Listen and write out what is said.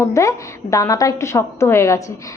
মধ্যে দানাটা একটু শক্ত হয়ে গেছে।